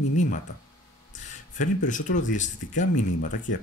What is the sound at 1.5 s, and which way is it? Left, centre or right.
Speech, centre.